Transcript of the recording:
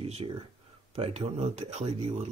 Easier, but I don't know that the LED would